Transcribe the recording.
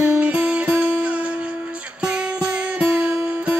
(no speech)